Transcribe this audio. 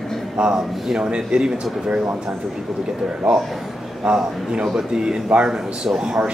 You know, and it even took a very long time for people to get there at all. You know, but the environment was so harsh.